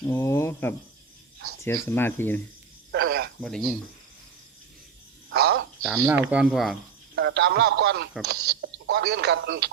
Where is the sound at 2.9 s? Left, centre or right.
Right.